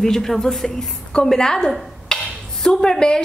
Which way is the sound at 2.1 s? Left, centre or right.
Centre.